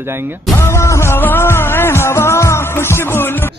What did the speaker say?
जाएंगे। हवा हवा।